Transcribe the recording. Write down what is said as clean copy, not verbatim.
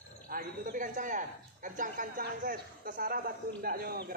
Ah, gitu, tapi kancang ya. Kancang, kancang sajo. Tasarah batu ndaknyo gerak.